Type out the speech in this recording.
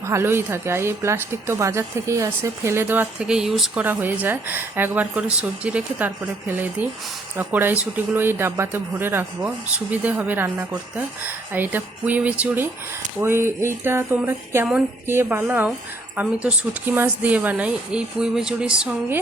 ভালোই থাকে। আর এই প্লাস্টিক তো বাজার থেকেই আসে, ফেলে দেওয়ার থেকে ইউজ করা হয়ে যায়। একবার করে সবজি রেখে তারপরে ফেলে দিই। কড়াইশুঁটিগুলো এই ডাব্বাতে ভরে রাখবো, সুবিধে হবে রান্না করতে। আর এটা পুঁই বিচুড়ি, এইটা তোমরা কেমন কে বানাও, আমি তো শুটকি মাছ দিয়ে বানাই। এই পুঁই বিচুড়ির সঙ্গে।